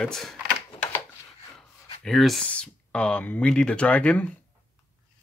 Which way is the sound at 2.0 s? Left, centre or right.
Centre.